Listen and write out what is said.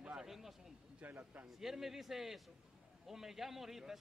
Resolviendo asuntos. Si él me dice eso, o me llama ahorita.